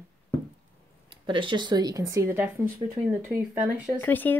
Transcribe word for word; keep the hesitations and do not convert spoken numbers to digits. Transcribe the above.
But it's just so that you can see the difference between the two finishes. Can we see?